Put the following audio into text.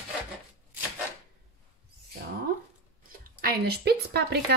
So. Eine Spitzpaprika.